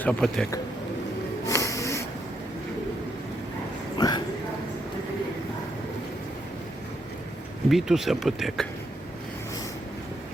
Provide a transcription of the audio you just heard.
Апотек. Вітус Апотек.